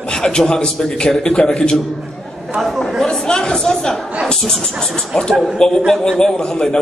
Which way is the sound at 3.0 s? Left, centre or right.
Centre.